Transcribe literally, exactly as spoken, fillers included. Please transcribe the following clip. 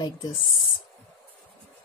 Like this.